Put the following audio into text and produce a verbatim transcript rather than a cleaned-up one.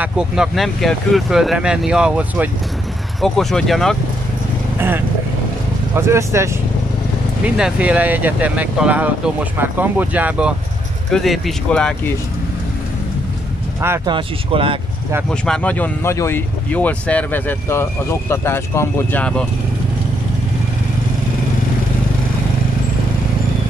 Diákoknak nem kell külföldre menni ahhoz, hogy okosodjanak. Az összes mindenféle egyetem megtalálható most már Kambodzsába, középiskolák is, általános iskolák, tehát most már nagyon-nagyon jól szervezett az oktatás Kambodzsába.